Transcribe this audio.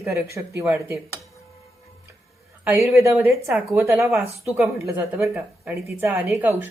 शक्ती वाढते. आयुर्वेदामध्ये चाकवताला वास्तुका म्हटलं जातं बरं का, आणि तिचा अनेक औषध.